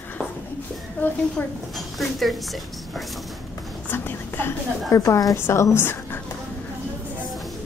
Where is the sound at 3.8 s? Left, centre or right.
Left.